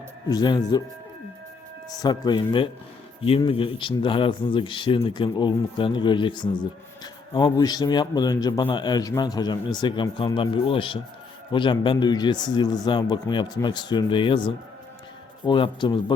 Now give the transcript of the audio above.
Üzerinizde saklayın ve 20 gün içinde hayatınızdaki şirinliklerin olumluluklarını göreceksinizdir. Ama bu işlemi yapmadan önce bana Ercüment Hocam Instagram kanalından bir ulaşın. Hocam ben de ücretsiz yıldızname bakımı yaptırmak istiyorum diye yazın. O yaptığımız